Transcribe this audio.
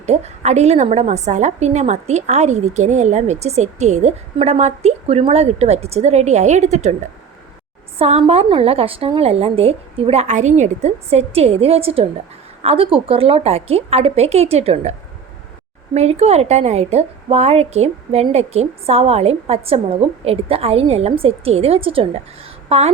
അടിയിൽ നമ്മുടെ മസാല, പിന്നെ മത്തി, ആ രീതിക്ക് തന്നെ എല്ലാം വെച്ച് സെറ്റ് ചെയ്ത് നമ്മുടെ മത്തി കുരുമുളകിട്ട് വറ്റിച്ചത് റെഡിയായി എടുത്തിട്ടുണ്ട്. സാമ്പാറിനുള്ള കഷ്ണങ്ങളെല്ലാം ദേ ഇവിടെ അരിഞ്ഞെടുത്ത് സെറ്റ് ചെയ്ത് വെച്ചിട്ടുണ്ട്. അത് കുക്കറിലോട്ടാക്കി അടുപ്പേ കയറ്റിയിട്ടുണ്ട്. മെഴുക്ക് വരട്ടാനായിട്ട് വാഴയ്ക്കയും വെണ്ടയ്ക്കയും സവാളയും പച്ചമുളകും എടുത്ത് അരിഞ്ഞെല്ലാം സെറ്റ് ചെയ്ത് വെച്ചിട്ടുണ്ട്. പാൻ.